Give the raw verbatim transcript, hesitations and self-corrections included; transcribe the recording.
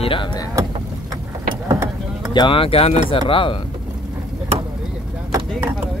Mira, ve. Ya van quedando encerrados. Sí, para la